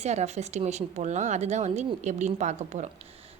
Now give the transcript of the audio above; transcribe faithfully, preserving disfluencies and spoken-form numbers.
Rough estimation போடலாம். அதுதான் வந்து எப்படின்னு பார்க்க போகிறோம்.